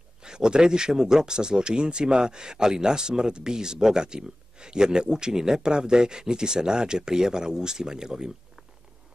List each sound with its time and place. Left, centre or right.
0.2 s speech: centre